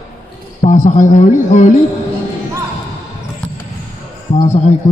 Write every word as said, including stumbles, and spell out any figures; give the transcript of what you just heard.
Pasa kay Orly, Orly. Pasa kay.